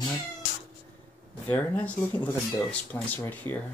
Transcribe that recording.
Very nice looking. Look at those plants right here.